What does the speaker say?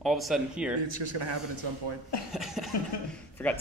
All of a sudden here. It's just going to happen at some point. Forgot.